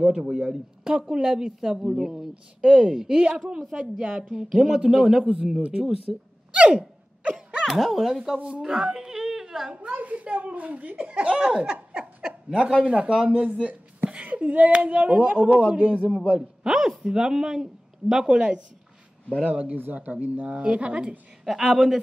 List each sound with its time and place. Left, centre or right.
0.0 s speech: centre
6.1 s a woman's voice: centre
6.5 s gasp: right
7.6 s speech: centre
8.5 s whimper: centre
9.9 s speech: right
13.4 s a woman's voice: right
16.0 s a man's voice: left
16.3 s speech: centre
19.5 s speech: right
20.5 s speech: right
21.5 s a woman's voice: centre